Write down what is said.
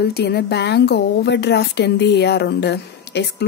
നിന്ന് bank over draft എന്ത് ചെയ്യാറുണ്ട്?